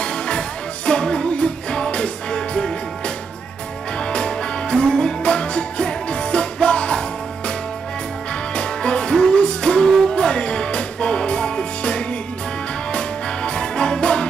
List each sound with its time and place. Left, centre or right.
0.0 s music: left
4.0 s music: left
8.5 s music: left